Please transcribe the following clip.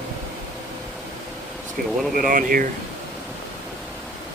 Just get a little bit on here.